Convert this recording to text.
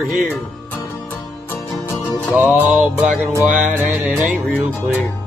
Here. It's all black and white and it ain't real clear.